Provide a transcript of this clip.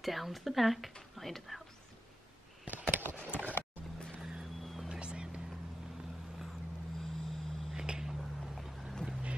Down to the back, not into the house. There's Santa. Okay.